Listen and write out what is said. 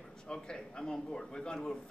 Okay, I'm on board. We're going to